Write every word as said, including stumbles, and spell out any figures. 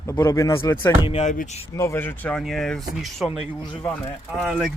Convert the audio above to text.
No bo robię na zlecenie, miały być nowe rzeczy, a nie zniszczone i używane, ale